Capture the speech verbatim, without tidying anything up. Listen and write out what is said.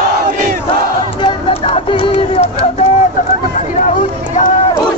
নেতাজির অবরোধে।